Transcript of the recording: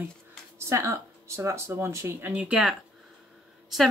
Setup. So that's the one sheet, and you get 7.